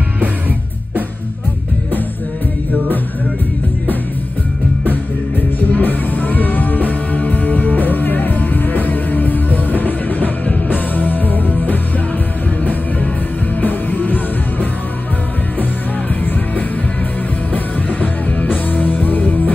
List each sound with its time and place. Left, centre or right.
5.6 s music: left
13.6 s music: left
17.5 s music: left